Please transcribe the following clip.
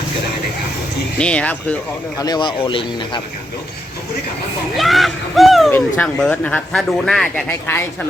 นี่ครับคือเขาเรียกว่าโอลิงนะครับ เป็นช่างเบิร์ดนะครับ ถ้าดูหน้าจะคล้ายๆ